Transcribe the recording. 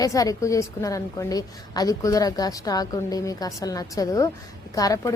ఒకటేసారి ఎక్కువ చేసుకున్నారనుకోండి, అది కుదరక స్టాక్ ఉండి మీకు అసలు నచ్చదు. కారపొడి.